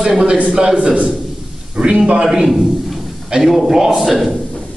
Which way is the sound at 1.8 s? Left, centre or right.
Right.